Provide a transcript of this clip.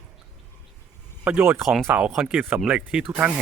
ประโยชน์ของเสาคอนกรีตเสริมเหล็กที่ทุกท่านเห็น